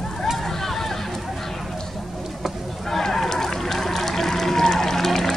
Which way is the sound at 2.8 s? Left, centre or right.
Centre.